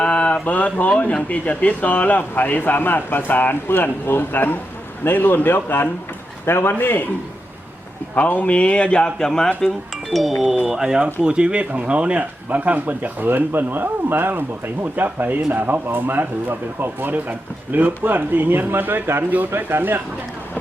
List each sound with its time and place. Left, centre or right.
0.0 s a sound: left
0.4 s a man's voice: left
8.1 s speech: left
9.0 s speech: centre
9.6 s speech: centre
10.7 s speech: centre; by 20.0 s right